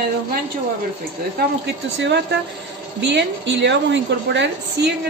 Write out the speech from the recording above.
De dos ganchos va perfecto. Dejamos que esto se bata bien y le vamos a incorporar 100